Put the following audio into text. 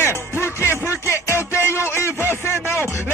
Por quê? Porque eu tenho e você não.